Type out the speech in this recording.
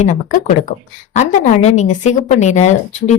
நமக்கு கொடுக்கும். அந்த நாள்ல நீங்க சிகப்பு நிற சுடி.